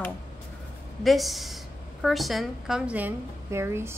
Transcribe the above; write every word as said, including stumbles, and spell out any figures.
This person comes in very